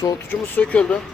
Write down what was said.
Soğutucumuz söküldü.